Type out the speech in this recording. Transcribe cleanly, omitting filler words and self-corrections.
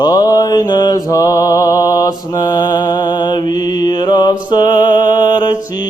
Хай не згасне віра в серці.